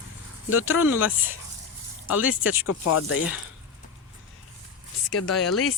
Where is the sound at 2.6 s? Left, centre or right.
Left.